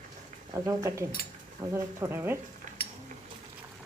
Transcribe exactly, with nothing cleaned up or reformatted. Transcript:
अजून कठीण, अजून एक थोडा वेळ.